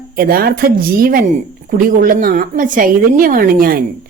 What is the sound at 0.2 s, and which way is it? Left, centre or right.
Speech, right.